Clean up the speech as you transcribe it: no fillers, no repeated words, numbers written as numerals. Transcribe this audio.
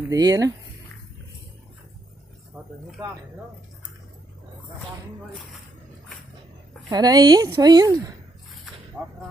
Peraí, tô indo.